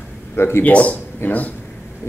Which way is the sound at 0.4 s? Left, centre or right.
Left.